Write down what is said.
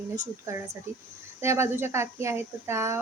Shoot करण्यासाठी. तर या बाजूच्या काकी आहेत, तर त्या.